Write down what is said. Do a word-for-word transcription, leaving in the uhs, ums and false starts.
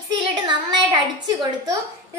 മിക്സിയിലിട്ട് നന്നായിട്ട് അടിച്ചു കൊടുത്തു.